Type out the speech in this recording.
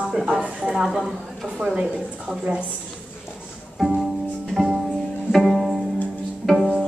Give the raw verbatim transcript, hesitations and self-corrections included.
Off that album before lately. It's called Rest.